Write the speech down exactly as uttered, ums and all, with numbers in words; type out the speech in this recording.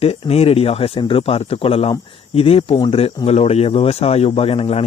நேரடியாக சென்று பார்த்து கொள்ளலாம். இதே போன்று உங்களுடைய விவசாய உபகரணங்கள்.